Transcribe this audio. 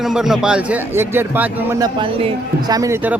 નંબરનો પાલ છે. એક્ઝેક્ટ 5 નંબરના પાલની સામેની તરફ.